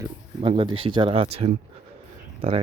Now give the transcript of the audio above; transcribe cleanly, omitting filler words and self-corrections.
বাংলাদেশি যারা আছেন তারা।